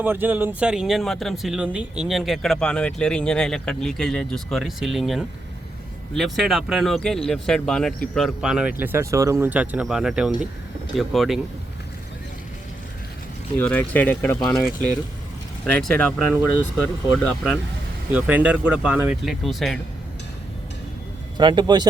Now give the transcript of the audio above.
Original ఉంది sir. Engine మాత్రం సిల్ ఉంది. ఇంజన్కి ఎక్కడ పాన పెట్టలేరు. ఇంజన్ ఆయిల్ ఎక్కడ లీకేజ్ లేదు, చూసుకోర్రి. Seal engine. Left side apron okay. Left side బానట్కి ఇప్పటివరకు పాన పెట్టలేదు సార్. షోరూమ్ నుంచి వచ్చిన బానటే ఉంది. ఈ కోడింగ్. ఇగో రైట్ సైడ్ ఎక్కడ పాన పెట్టలేరు. Right side apron కూడా చూసుకోరు, ఫోర్డ్ అప్రాన్. ఇక ఫెండర్ కూడా పాన పెట్టలే. Two side front position.